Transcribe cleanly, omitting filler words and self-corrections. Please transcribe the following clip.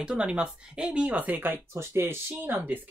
となります。A、B は正解。そして C なんです。